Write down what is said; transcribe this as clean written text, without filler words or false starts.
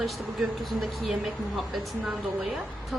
İşte bu gökyüzündeki yemek muhabbetinden dolayı.